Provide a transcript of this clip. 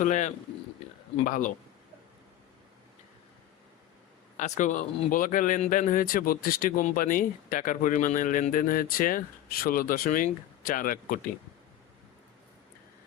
আসলে ভালো। আজকে ব্লকে লেনদেন হয়েছে 32টি কোম্পানি, টাকার পরিমাণে লেনদেন হয়েছে 16.41 কোটি।